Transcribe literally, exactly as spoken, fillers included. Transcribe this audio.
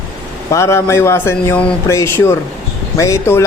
Para maiwasan yung pressure. May itulak.